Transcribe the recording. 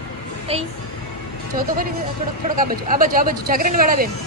કઈ જો તો ખરી, થોડોક થોડોક આ બાજુ, આ બાજુ, આ બાજુ, જાગરણ વાળા બેન.